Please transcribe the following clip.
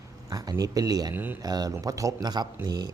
อันนี้เป็นเหรียญหลวงพ่อทบนะครับนี่